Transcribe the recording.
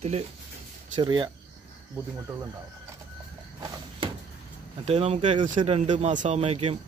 ഇതിൽ ചെറിയ ബുദ്ധിമുട്ടുകളുണ്ടാവും. മറ്റേ നമുക്ക് ഏകദേശം 2 മാസമാകുമ്പോഴേക്കും.